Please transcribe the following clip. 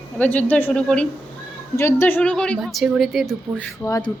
এবার যুদ্ধ শুরু করি, যুদ্ধ শুরু করি। বাজছে ঘড়িতে দুপুর 2:15।